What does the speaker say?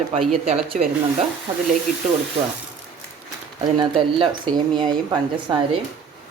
പയ്യെ തിളച്ച് വരുന്നുണ്ട്. അതിലേക്ക് ഇട്ട് കൊടുക്കുകയാണ്. അതിനകത്തെല്ലാം സേമിയയും പഞ്ചസാരയും.